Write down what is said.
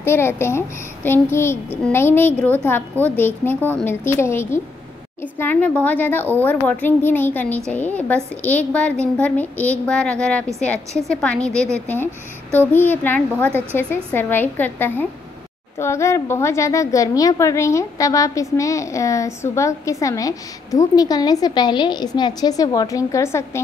रहते हैं तो इनकी नई नई ग्रोथ आपको देखने को मिलती रहेगी। इस प्लांट में बहुत ज़्यादा ओवर वाटरिंग भी नहीं करनी चाहिए, बस एक बार दिन भर में एक बार अगर आप इसे अच्छे से पानी दे देते हैं तो भी ये प्लांट बहुत अच्छे से सर्वाइव करता है। तो अगर बहुत ज़्यादा गर्मियाँ पड़ रही हैं तब आप इसमें सुबह के समय धूप निकलने से पहले इसमें अच्छे से वाटरिंग कर सकते हैं।